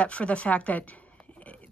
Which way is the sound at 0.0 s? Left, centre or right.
Left.